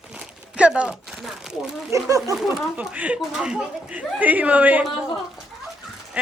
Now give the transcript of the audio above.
കേട്ടോ ദൈവമേ.